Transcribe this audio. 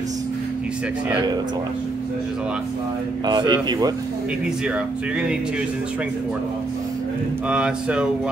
D6, yeah. Oh, yeah, that's a lot. That is a lot. AP what? AP 0. So you're going to need 2s and strength 4. So.